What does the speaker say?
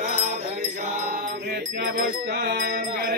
नित्यपुष्टां।